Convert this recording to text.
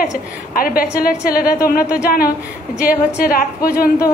আছে। আর ব্যাচেলার ছেলেরা তোমরা তো জানো যে হচ্ছে রাত পর্যন্ত।